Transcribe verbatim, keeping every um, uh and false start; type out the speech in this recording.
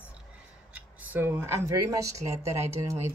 So I'm very much glad that I didn't wear.